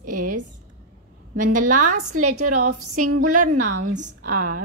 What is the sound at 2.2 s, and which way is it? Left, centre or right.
A woman's voice, right.